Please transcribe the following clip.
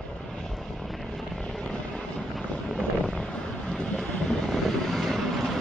(no speech)